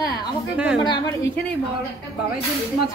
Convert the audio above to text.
হ্যাঁ, আমাকে মানে আমার এখানেই বাবাইদের।